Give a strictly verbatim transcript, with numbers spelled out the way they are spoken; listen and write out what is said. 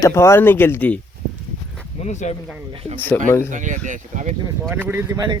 तर फवारणी केली ती. म्हणून सोयाबीन चांगलं आहे. स- मग- अबे, तुम्ही फवारणी कुठे गेली माहिती?